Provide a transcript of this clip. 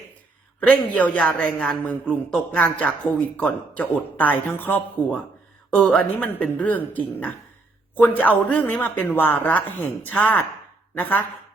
เร่งเยียวยาแรงงานเมืองกรุงตกงานจากโควิดก่อนจะอดตายทั้งครอบครัว เออ อันนี้มันเป็นเรื่องจริงนะ ควรจะเอาเรื่องนี้มาเป็นวาระแห่งชาตินะคะ